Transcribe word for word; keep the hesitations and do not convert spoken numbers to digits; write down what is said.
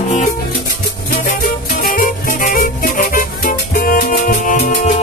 (no speech)